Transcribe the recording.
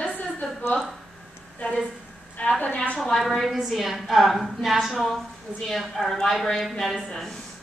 This is the book that is at the National Library Museum, National Museum or Library of Medicine.